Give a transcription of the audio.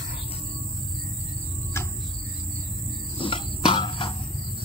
(no speech)